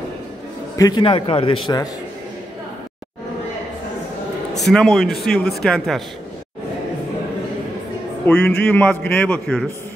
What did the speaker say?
Pekinel kardeşler. Sinema oyuncusu Yıldız Kenter. Oyuncu Yılmaz Güney'e bakıyoruz.